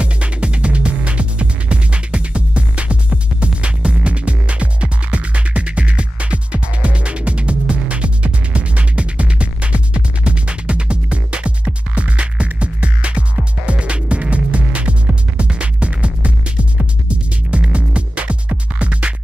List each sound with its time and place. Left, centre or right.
0.0 s music: right